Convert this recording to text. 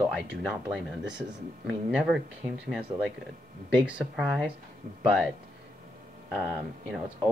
I do not blame him. This is, I mean, never came to me as a big surprise, but you know, it's